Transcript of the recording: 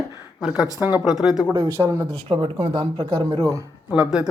మరి ఖచ్చితంగా ప్రతి రైతు కూడా ఈ విషయాలను దృష్టిలో పెట్టుకుని దాని ప్రకారం మీరు లబ్ధి అయితే.